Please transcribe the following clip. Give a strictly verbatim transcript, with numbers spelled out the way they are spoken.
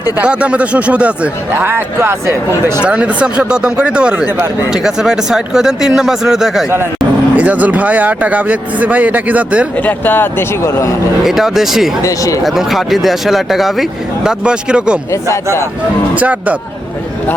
দরদামে তো সুযোগ সুবিধা আছে। হ্যাঁ, একটু আছে কম বেশি। যারা নিতে চান সব দরদাম করে নিতে পারবে। নিতে পারবে। ঠিক আছে ভাই, এটা সাইড করে দেন, তিন নাম্বার ছিল দেখাই। চলেন। ইজাজুল ভাই, আর একটা গাভি দেখতেছি ভাই, এটা কি জাতের? এটা একটা দেশি গরু আমাদের। এটাও দেশি? দেশি। একদম খাঁটি দেশাল একটা গাভি। দাঁত বয়স কিরকম? এ চার দাঁত। চার দাঁত।